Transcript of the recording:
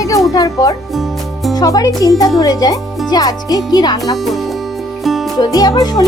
থেকে ওঠার পর সবারই চিন্তা ধরে যায় যে আজকে কি রান্না করব। যদি আবার শনি।